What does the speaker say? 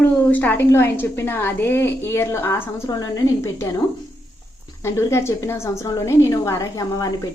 స్టార్టింగ్లో ఆయన చెప్పిన అదే ఇయర్లో ఆ సంవత్సరంలోనే నేను పెట్టాను. నండూరి గారు చెప్పిన సంవత్సరంలోనే నేను వారాహి అమ్మవారిని పెట్టాను.